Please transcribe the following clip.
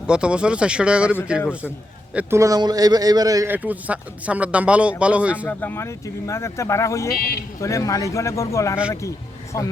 গত বছর 400 টাকা করে বিক্রি করছেন। এর তুলনামূলক এইবারে একটু চামড়ার দাম ভালো ভালো হয়েছে। চামড়ার দাম মানে টিভি মাছ একটা বাড়া হইয়ে তাহলে মালিক হলে গড় গল আর কি।